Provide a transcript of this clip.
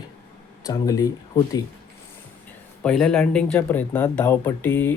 चांगली होती. पहिल्या लँडिंगच्या प्रयत्नात धावपट्टी.